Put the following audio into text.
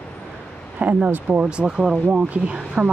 And those boards look a little wonky from